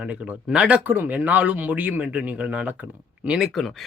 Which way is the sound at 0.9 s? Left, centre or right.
Right.